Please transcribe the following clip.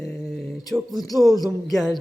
Çok mutlu oldum geldi.